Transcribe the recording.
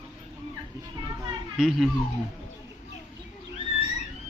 হুম হুম হুম হুম।